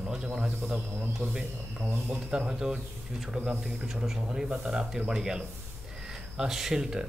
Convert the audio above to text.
যেমন হয়তো কোথাও ভ্রমণ করবে, ভ্রমণ বলতে তার হয়তো একটু ছোটো গ্রাম থেকে একটু ছোটো শহরে বা তার আত্মীয়র বাড়ি গেল। আর শেল্টার।